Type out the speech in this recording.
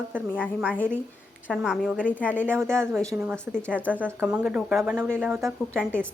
तर मी आहे माहेरी. छान मामी वगैरे इथे आलेल्या होत्या. आज वैशूने मस्त तिच्या हाताचा खमंग ढोकळा बनवलेला होता, खूप छान टेस्टी.